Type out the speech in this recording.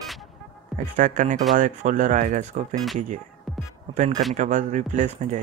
Extract करने के बाद एक फोल्डर आएगा, इसको ओपन कीजिए। ओपन करने के बाद रिप्लेस में जाइए।